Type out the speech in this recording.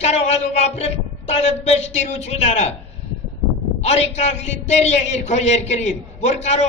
Կարողանում ապրել, տանդ մեջ տիրություն արա։ Արի կանգնի, տեր եղիր քո երկրին, որ կարող։